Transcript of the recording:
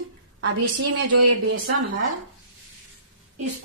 अब इसी में जो ये बेसन है।